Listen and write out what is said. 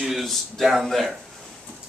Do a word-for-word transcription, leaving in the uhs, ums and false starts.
Issues down there.